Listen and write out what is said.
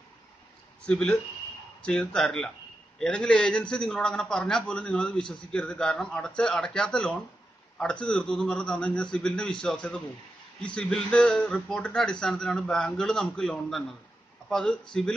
CIBIL ചെയ്ത് തരില്ല. ഏതെങ്കിലും ഏജൻസി നിങ്ങളോട് അങ്ങനെ പറഞ്ഞാൽ പോലും നിങ്ങളത് വിശ്വസിക്കരുത്. കാരണം അടയ്ക്കാത്ത ലോൺ അടച്ചു തീർത്തു എന്ന് പറഞ്ഞ് തന്നു കഴിഞ്ഞാൽ സിബിലിന്റെ വിശ്വാസ്യത പോകും. ഈ സിബിലിന്റെ റിപ്പോർട്ടിന്റെ അടിസ്ഥാനത്തിലാണ് ബാങ്കുകൾ നമുക്ക് ലോൺ തന്നത്. അപ്പൊ അത് സിബിൽ.